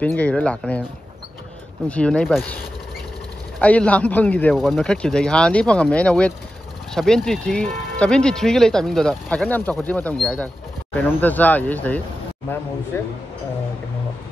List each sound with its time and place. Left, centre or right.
0.0 s speech: centre
1.9 s speech: centre